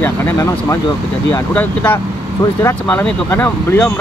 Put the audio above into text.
Ya, karena memang semalam juga kejadian. Udah kita suruh istirahat semalam itu karena beliau.